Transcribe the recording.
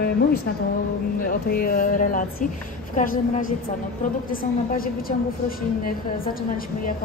Mówić o tej relacji. W każdym razie co? No, produkty są na bazie wyciągów roślinnych. Zaczynaliśmy jako